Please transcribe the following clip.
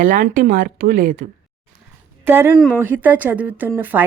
ఎలాంటి మార్పు లేదు. తరుణ్ మోహిత చదువుతున్న.